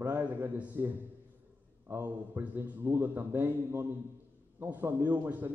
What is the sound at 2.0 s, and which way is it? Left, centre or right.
A man's voice, right.